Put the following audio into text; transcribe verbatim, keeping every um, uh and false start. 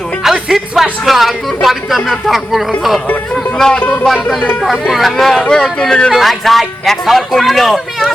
আমি six pass. না, তোর বাড়িতে আমি আর থাকবো না, না, তোর বাড়িতে আমি আর থাকবো না, না, ও চলে গেল। যাই যাই, এক সওয়াল কমলো।